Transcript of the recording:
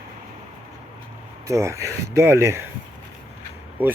Так, далі. Ось.